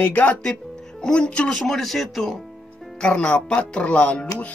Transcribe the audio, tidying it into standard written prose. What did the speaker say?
Negatif muncul semua di situ. Karena apa? Terlalu